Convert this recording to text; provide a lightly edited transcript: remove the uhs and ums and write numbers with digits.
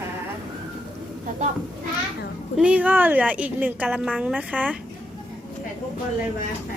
นี่ก็เหลืออีกหนึ่งกะละมังนะคะ ใส่ทุกคนเลยวะ